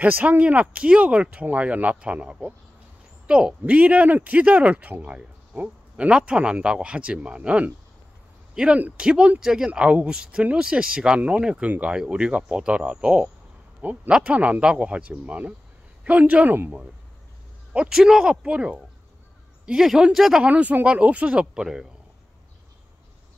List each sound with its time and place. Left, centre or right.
0.0 s speech: right
17.7 s speech: centre
20.4 s speech: right